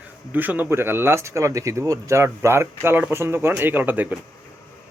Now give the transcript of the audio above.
290 টাকা। Last colour দেখিয়ে দেবো, যারা ডার্ক কালার পছন্দ করেন এই কালারটা দেখবেন।